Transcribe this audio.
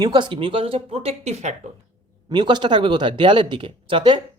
Mucus কি? Mucus হচ্ছে protective factor. মিউকাসটা থাকবে কোথায়? দেয়ালের দিকে, যাতে